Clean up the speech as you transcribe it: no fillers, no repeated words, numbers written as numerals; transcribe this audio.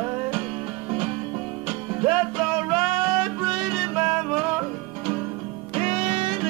That's all right, pretty mama.